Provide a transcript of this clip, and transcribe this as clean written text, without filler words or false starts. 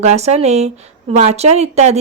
योगासने, वाचन इत्यादी.